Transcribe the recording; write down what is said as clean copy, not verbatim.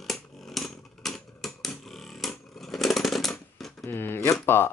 うん、やっぱ。